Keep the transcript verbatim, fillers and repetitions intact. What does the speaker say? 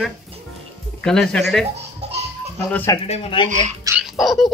कल है सैटरडे, हम लोग सैटरडे मनाएंगे।